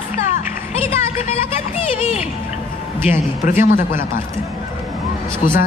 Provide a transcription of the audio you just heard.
Basta! Ridatemela, cattivi! Vieni, proviamo da quella parte. Scusate.